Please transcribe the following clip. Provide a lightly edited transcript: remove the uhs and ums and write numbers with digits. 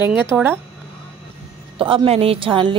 लेंगे थोड़ा। तो अब मैंने ये छान लिया।